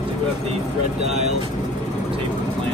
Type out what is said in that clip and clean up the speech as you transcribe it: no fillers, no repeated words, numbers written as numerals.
Do have the thread dial, tape the clamp.